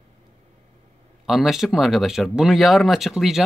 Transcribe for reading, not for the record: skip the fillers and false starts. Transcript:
Anlaştık mı arkadaşlar? Bunu yarın açıklayacağım.